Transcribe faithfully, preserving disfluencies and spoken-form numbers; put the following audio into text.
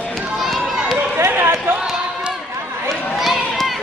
Jenna, don't block your own guy.